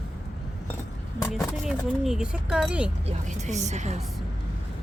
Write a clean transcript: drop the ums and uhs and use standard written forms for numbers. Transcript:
이게 슬기 본인 이게 색깔이 여기도 있어요. 이게 다 있어.